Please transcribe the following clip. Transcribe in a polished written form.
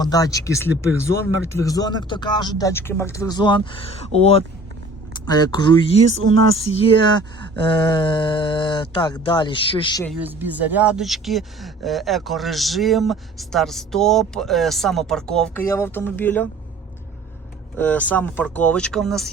Датчики сліпих зон, мертвих зон, як то кажуть, датчики мертвих зон. От. Круїз у нас є. Так, далі, що ще? USB зарядочки, екорежим, старт-стоп, самопарковка є в автомобілі. Самопарковочка в нас.